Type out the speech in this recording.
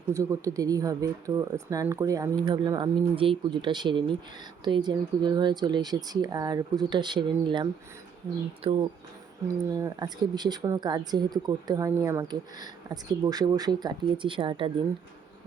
পুজো করতে দেরি হবে। তো স্নান করে আমি ভাবলাম আমি নিজেই পুজোটা সেরে নিই। তো এই যে আমি পুজোর ঘরে চলে এসেছি আর পুজোটা সেরে নিলাম। তো আজকে বিশেষ কোনো কাজ যেহেতু করতে হয়নি আমাকে, আজকে বসে বসেই কাটিয়েছি সারাটা দিন।